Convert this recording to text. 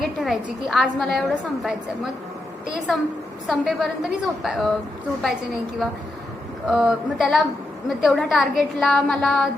ठेवायची की आज मला एवढं संपायचं आहे, मग ते संपेपर्यंत मी झोपायचे नाही किंवा मग तेवढ्या टार्गेटला मला.